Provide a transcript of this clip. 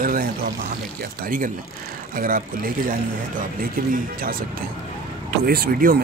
रहे हैं तो आप वहाँ बैठ के अफ्तारी कर लें। अगर आपको लेके जानी है तो आप लेके भी जा सकते हैं। तो इस वीडियो में।